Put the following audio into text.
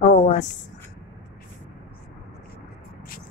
Oo, was.